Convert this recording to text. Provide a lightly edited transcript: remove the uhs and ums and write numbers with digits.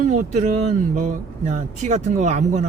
옷들은 뭐 그냥 티 같은 거 아무거나.